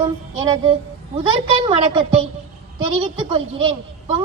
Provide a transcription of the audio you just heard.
எனது முதற்கண் வணக்கத்தை தெரிவித்துக் கொள்கிறேன்.